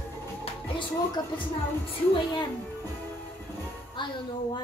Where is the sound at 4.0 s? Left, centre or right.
Left.